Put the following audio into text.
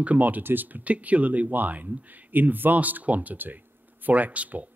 Commodities, particularly wine, in vast quantity for export.